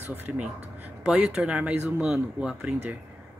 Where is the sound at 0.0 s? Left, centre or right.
Right.